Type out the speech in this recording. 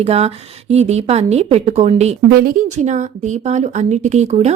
ఈ దీపాన్ని పెట్టుకోండి. వెలిగించిన దీపాలు అన్నిటికీ కూడా